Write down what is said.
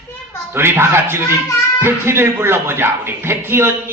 우리 다 같이 우리 패티를 불러보자. 우리 패티 언니.